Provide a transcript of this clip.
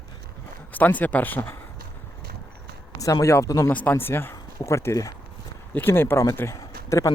Станція перша. Це моя автономна станція у квартирі. Які в неї параметри? Три панелі.